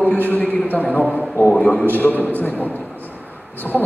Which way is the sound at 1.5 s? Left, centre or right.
Centre.